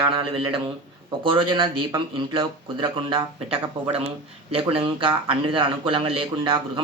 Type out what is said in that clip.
ప్రయాణాలు వెళ్ళడము, ఒక్కో రోజున దీపం ఇంట్లో కుదరకుండా పెట్టకపోవడము, లేకుండా ఇంకా అన్ని విధాలు అనుకూలంగా లేకుండా గృహం.